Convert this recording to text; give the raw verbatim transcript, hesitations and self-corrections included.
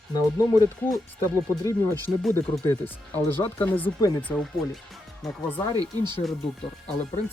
На одному рядку стеблоподрібнювач не буде крутитись, але жатка не зупиниться у полі. На квазарі інший редуктор, але принцип.